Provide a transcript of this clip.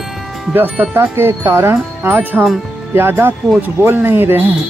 व्यस्तता के कारण आज हम ज़्यादा कुछ बोल नहीं रहे हैं।